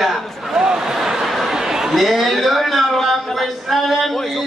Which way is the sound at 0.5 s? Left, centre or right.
Centre.